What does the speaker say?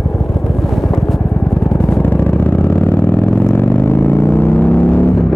(no speech)